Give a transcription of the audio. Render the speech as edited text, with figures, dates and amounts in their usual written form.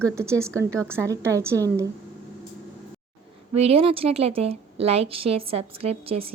గుర్తు చేసుకుంటూ ఒకసారి ట్రై చేయండి. వీడియో నచ్చినట్లయితే like, share, subscribe చేసి.